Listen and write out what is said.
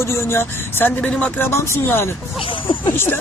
Diyorsun ya. Sen de benim akrabamsın yani. İşte.